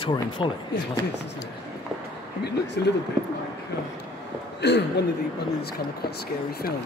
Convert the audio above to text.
Victorian folly as well. Yeah, it is, isn't it? I mean, it looks a little bit like one of these kind of quite scary films.